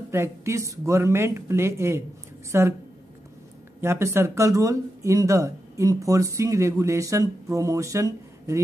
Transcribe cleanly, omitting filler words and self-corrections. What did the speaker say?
Practice government play a यहाँ पे circle role in the enforcing regulation, promotion.